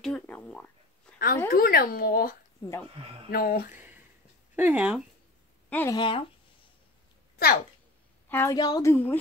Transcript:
Do it no more. I don't do no more. No. No. Anyhow. So, how y'all doing?